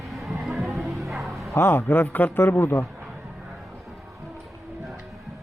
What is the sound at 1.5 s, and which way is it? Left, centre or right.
A man's voice, left.